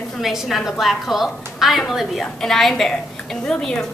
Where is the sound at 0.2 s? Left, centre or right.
Centre.